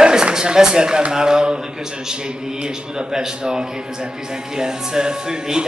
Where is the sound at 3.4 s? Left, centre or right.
Right.